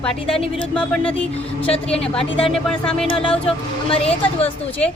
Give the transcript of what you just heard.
પાટીદારની વિરુદ્ધમાં પણ નથી, ક્ષત્રિય અને પાટીદારને પણ સામે ન લાવજો. અમારે એક જ વસ્તુ છે.